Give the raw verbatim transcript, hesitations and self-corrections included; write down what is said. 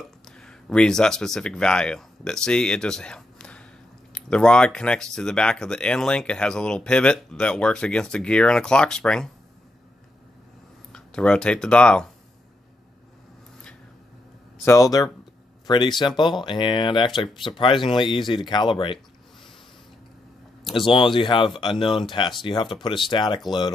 Reads that specific value. That see, it just, the rod connects to the back of the end link. It has a little pivot that works against the gear and a clock spring to rotate the dial. So they're pretty simple and actually surprisingly easy to calibrate. As long as you have a known test. You have to put a static load.